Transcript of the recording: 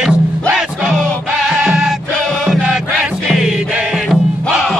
Let's go back to the Gretzky days.